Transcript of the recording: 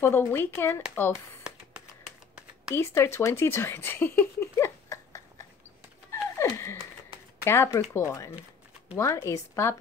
For the weekend of Easter 2020. Capricorn, what is popping?